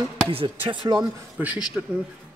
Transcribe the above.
Diese Teflon beschichteten.